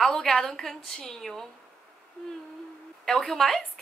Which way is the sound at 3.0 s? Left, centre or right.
Centre.